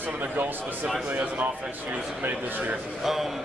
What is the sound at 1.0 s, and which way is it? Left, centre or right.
A man's voice, right.